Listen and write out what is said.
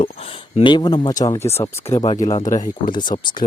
ನೀವು ನಮ್ಮ ಚಾನಲ್ಗೆ ಸಬ್ಸ್ಕ್ರೈಬ್ ಆಗಿಲ್ಲ ಅಂದರೆ ಈ ಕೂಡಲೇ ಸಬ್ಸ್ಕ್ರೈಬ್.